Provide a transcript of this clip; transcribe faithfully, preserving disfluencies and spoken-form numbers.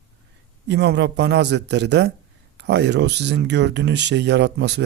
İmam Rabbani Hazretleri de hayır, o sizin gördüğünüz şey yaratması.